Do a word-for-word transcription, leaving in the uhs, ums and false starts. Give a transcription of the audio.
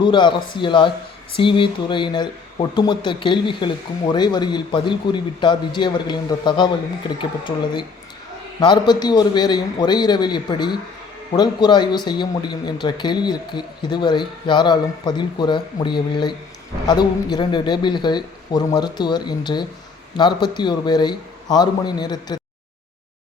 கொடூர அரசியலால் சிபிஐ துறையினர் ஒட்டுமொத்த கேள்விகளுக்கும் ஒரே வரியில் பதில் கூறிவிட்டார் விஜய் அவர்கள் என்ற தகவலும் கிடைக்கப்பெற்றுள்ளது. நாற்பத்தி ஓரு பேரையும் ஒரே இரவில் எப்படி உடல்கூறாய்வு செய்ய முடியும் என்ற கேள்விக்கு இதுவரை யாராலும் பதில் கூற முடியவில்லை. அதுவும் இரண்டு டேபிள்கள், ஒரு மருத்துவர் என்று நாற்பத்தி ஓரு பேரை ஆறு மணி நேரத்தில்.